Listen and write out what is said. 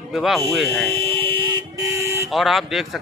विवाह हुए हैं। और आप देख सकते।